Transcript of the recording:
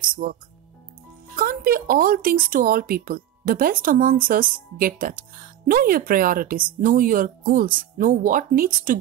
Work. Can't be all things to all people. The best amongst us get that. Know your priorities, know your goals, know what needs to